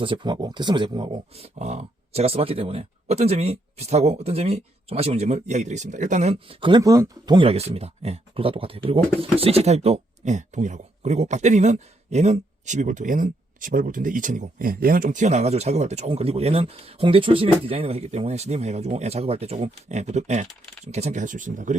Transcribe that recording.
제품하고 테스모 제품하고 제가 써봤기 때문에 어떤 점이 비슷하고 어떤 점이 좀 아쉬운 점을 이야기 드리겠습니다. 일단은 클램프는 동일하겠습니다. 예, 둘 다 똑같아요. 그리고 스위치 타입도 예, 동일하고, 그리고 배터리는 얘는 12V, 얘는 18V인데 2000이고, 예, 얘는 좀 튀어나와가지고 작업할 때 조금 걸리고, 얘는 홍대 출신의 디자이너가 했기 때문에 슬림 해가지고 예, 작업할 때 조금 예, 좀 괜찮게 할 수 있습니다. 그리고